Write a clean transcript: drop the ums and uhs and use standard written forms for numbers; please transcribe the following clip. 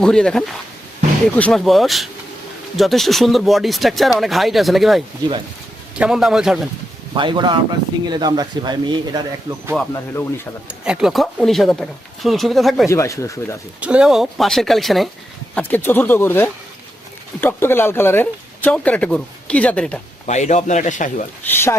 ঘুরিয়ে দেখান। 21 মাস বয়স, যথেষ্ট সুন্দর বডি স্ট্রাকচার, অনেক হাইট আছে নাকি ভাই? জি ভাই। কেমন দাম হলে ছাড়বেন? ভাই, গোটা আপনার সিঙ্গেলের দাম রাখছি ভাই আমি এটার 1 লক্ষ আপনার হলো 19,000 টাকা। 1,19,000 টাকা। সুযোগ সুবিধা থাকবে? জি ভাই, সুযোগ সুবিধা আছে। চলে যাবো পাশের কালেকশনে। আজকে চতুর্থ গরুতে টকটকে লাল কালারের চমৎকার একটা গরু, কি জাতের এটা? ভাই, এটাও আপনার একটা শাহিওয়াল।